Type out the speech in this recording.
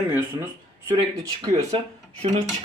Sürekli çıkıyorsa şunu.